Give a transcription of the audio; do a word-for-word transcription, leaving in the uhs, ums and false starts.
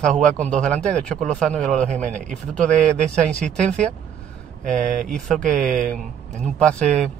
A jugar con dos delanteros, Choco Lozano y Álvaro Jiménez. Y fruto de, de esa insistencia eh, hizo que en un pase